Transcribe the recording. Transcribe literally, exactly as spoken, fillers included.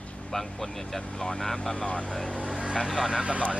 บางคนเนี่ยจะหล่อน้ำตลอดเลย การที่หล่อน้ำตลอด